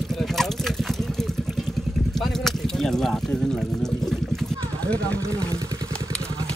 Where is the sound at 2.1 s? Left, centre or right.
Centre.